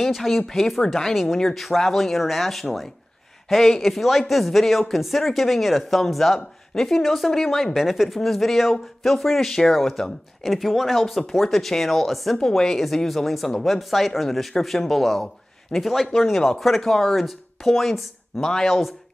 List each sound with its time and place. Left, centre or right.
0.0 s speech: centre